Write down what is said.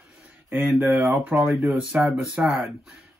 And I'll probably do a side-by-side.